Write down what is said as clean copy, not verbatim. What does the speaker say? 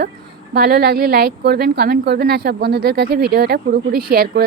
ভালো লাগলে লাইক করবেন, কমেন্ট করবেন, আর সব বন্ধুদের কাছে ভিডিওটা পুরোপুরি শেয়ার করে।